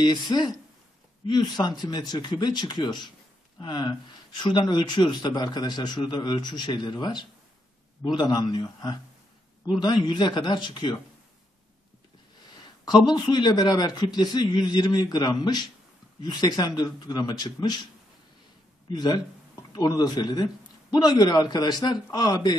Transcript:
Seviyesi 100 santimetre kübe çıkıyor. Ha, şuradan ölçüyoruz tabi arkadaşlar. Şurada ölçü şeyleri var. Buradan anlıyor. Heh. Buradan 100'e kadar çıkıyor. Kabın su ile beraber kütlesi 120 grammış. 184 grama çıkmış. Güzel. Onu da söyledi. Buna göre arkadaşlar A, B,